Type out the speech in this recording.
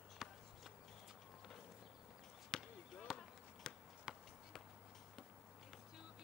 There you go. It's two.